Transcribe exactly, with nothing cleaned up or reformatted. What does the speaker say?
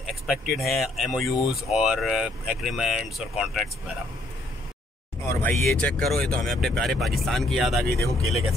Expected हैं M O use और agreements और कॉन्ट्रैक्ट्स वगैरह। और भाई ये चेक करो, ये तो हमें अपने प्यारे पाकिस्तान की याद आ गई। देखो केले कैसे।